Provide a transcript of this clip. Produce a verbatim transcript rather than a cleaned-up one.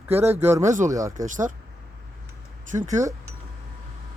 Görev görmez oluyor arkadaşlar. Çünkü.